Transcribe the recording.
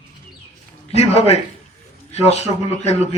কিভাবে সে অস্ত্রগুলোকে লুকিয়ে।